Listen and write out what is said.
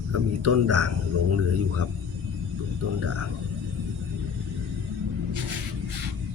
ก็มีต้นด่างหลงเหลืออยู่ครับ ต้นด่าง